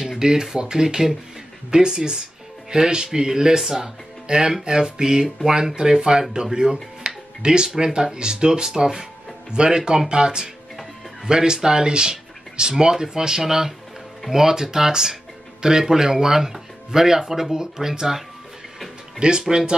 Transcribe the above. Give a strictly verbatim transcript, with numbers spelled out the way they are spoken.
Indeed for clicking. This is H P Laser M F P one three five W. This printer is dope stuff, very compact, very stylish. It's multifunctional, multitask, triple in one, very affordable printer. This printer.